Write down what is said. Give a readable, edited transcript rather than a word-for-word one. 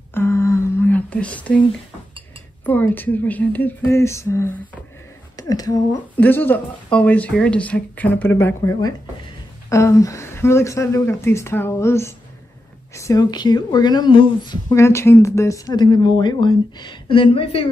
We got this thing for toothbrush and toothpaste, a towel. This was always here. I just kind of put it back where it went. I'm really excited we got these towels. So cute. We're gonna change this. I think we have a white one. And then my favorite.